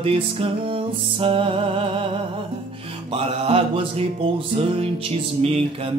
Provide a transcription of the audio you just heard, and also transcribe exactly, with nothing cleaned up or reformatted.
Descansar, para águas repousantes me encaminhar.